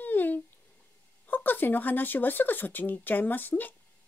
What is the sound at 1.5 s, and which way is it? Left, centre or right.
Speech, left.